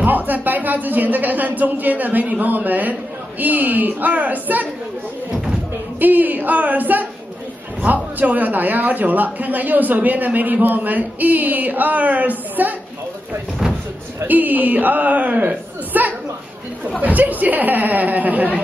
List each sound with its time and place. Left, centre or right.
0.0 s a man's voice: right
5.9 s a man's voice: right
14.2 s a man's voice: right